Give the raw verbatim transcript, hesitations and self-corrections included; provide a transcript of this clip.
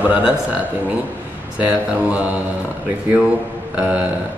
Berada saat ini saya akan mereview uh,